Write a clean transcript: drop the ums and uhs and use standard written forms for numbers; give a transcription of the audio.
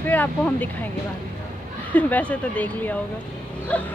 फिर आपको हम दिखाएंगे बाद में। वैसे तो देख लिया होगा।